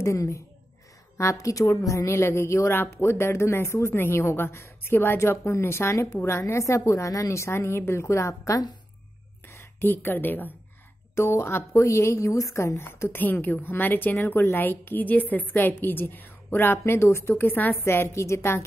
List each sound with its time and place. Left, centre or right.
0.0 s a woman's voice: left
9.5 s a woman's voice: left
11.1 s speech: left
13.1 s a woman's voice: left